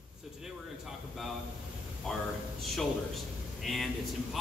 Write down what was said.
So today we're going to talk about our shoulders, and it's impossible.